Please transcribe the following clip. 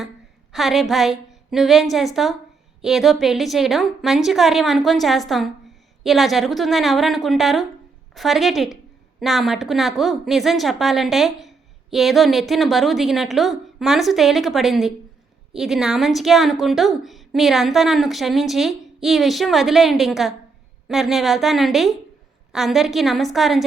అరే భాయ్, నువ్వేం చేస్తావు? ఏదో పెళ్లి చేయడం మంచి కార్యం అనుకొని చేస్తాం. ఇలా జరుగుతుందని ఎవరనుకుంటారు? Forget it. నా మటుకు నాకు నిజం చెప్పాలంటే ఏదో నెత్తిన బరువు దిగినట్లు మనసు తేలిక పడింది. ఇది నా మంచికే అనుకుంటూ మీరంతా నన్ను క్షమించి ఈ విషయం వదిలేయండి. ఇంకా మరి నేను వెళ్తానండి. అందరికీ నమస్కారం.